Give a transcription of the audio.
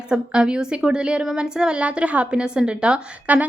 വ്യൂസിൽ കൂടുതൽ കയറുമ്പോൾ മനസ്സിന് വല്ലാത്തൊരു ഹാപ്പിനെസ് ഉണ്ട് കേട്ടോ. കാരണം.